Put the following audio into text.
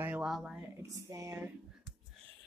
Very well, but it's there.